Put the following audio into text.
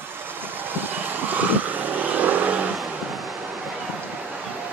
(no speech)